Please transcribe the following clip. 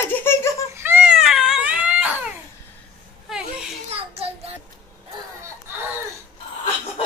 जाएगा।